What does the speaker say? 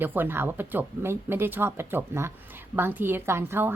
ดี๋ยวคนหาว่าประจบไม่ได้ชอบประจบนะ บางทีการเข้า